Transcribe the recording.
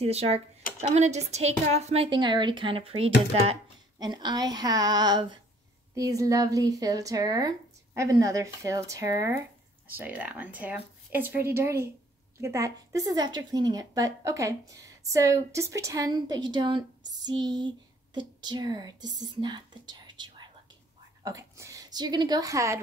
See the shark? So I'm gonna just take off my thing. I already kind of pre-did that. And I have these lovely filter. I have another filter. I'll show you that one too. It's pretty dirty. Look at that. This is after cleaning it, but okay. So just pretend that you don't see the dirt. This is not the dirt you are looking for. Okay, so you're gonna go ahead.